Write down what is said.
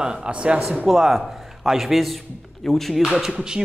A serra circular. Às vezes eu utilizo a tico-tico.